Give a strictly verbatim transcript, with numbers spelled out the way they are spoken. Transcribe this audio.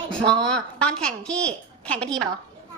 อ๋อ ตอนแข่งที่แข่งเป็นทีมอะเหรอ